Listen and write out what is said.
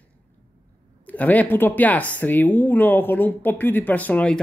Reputo Piastri uno con un po' più di personalità.